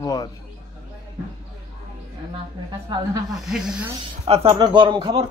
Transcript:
আচ্ছা, আপনার গরম খাবার।